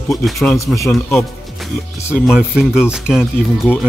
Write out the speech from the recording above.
Put the transmission up. See, my fingers can't even go